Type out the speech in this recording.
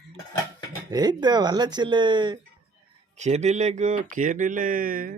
এই তো ভালো ছেলে, খেয়ে নিলে গো, খেয়ে নিলে।